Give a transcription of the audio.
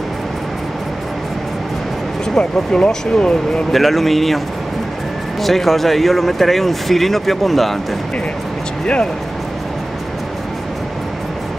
Questo qua è proprio l'ossido dell'alluminio. Sai cosa? Io lo metterei un filino più abbondante. È micidiale.